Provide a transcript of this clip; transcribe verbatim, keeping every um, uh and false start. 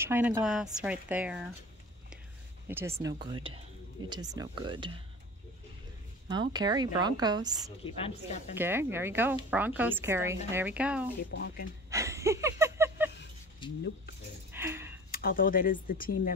China glass right there. It is no good. It is no good. Oh, Carrie, Broncos. Keep on stepping. Okay, there you go. Broncos, Carrie. Keep stepping. There we go. Keep walking. Nope. Although that is the team that